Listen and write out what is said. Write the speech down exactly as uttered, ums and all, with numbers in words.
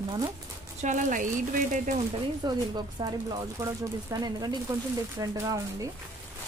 చాలా light weight అయితే ఉంటుంది. సో దీనికి ఒకసారి బ్లౌజ్ కూడా చూపిస్తాను, ఎందుకంటే ఇది కొంచెం డిఫరెంట్గా ఉంది.